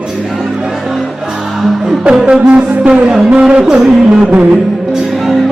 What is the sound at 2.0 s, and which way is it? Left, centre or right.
Music, centre.